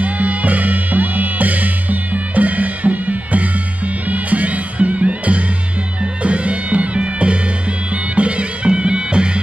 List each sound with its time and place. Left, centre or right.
0.0 s music: right